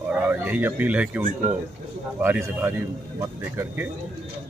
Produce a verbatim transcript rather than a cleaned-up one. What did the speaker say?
और यही अपील है कि उनको भारी से भारी मत दे करके।